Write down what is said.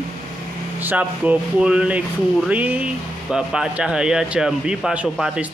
Sabgopul Nikfuri, Bapak Cahaya Jambi, Pasopati.